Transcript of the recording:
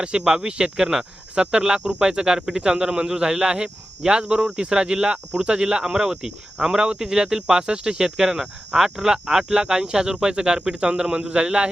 422 शेतकऱ्यांना 70 लाख रुपयाचं गारपिटीचं अनुदान मंजूर झालेलं आहे. याचबरोबर तिसरा जिल्हा, पुढचा जिल्हा अमरावती. अमरावती जिल्ह्यातील 65 शेतकऱ्यांना 8,80,000 रुपयाचं गारपिटीचं अनुदान मंजूर झालेलं आहे.